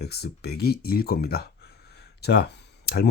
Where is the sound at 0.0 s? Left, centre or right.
Left.